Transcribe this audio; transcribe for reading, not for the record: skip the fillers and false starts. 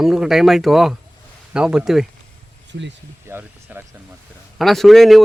ನಮ್ಮದು ಟೈಮ್ ಆಯಿತು, ನಾವು ಬರ್ತೀವಿ. ಯಾವ ರೀತಿ ಸೆಲೆಕ್ಷನ್ ಮಾಡ್ತೀರಾ? ಅಣ್ಣ, ಸುಳಿ ನೀವು.